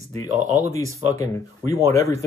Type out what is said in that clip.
All of these fucking, we want everything.